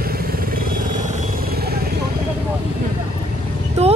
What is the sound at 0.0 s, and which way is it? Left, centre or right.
Vehicle, right.